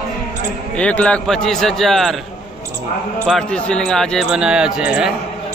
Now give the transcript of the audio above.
1,25,000 પાર્થિવ શિવલિંગ આજે બનાયા છે. હે.